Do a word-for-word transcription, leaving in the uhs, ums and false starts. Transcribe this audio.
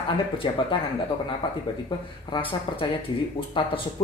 Anda berjabat tangan, nggak tahu kenapa tiba-tiba rasa percaya diri ustadz tersebut.